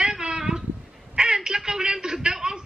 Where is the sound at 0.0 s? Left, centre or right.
Right.